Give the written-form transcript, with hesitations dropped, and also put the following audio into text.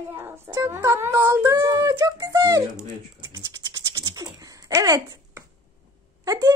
Çok tatlı oldu. Çok güzel. Buraya çıkar. Evet. Hadi.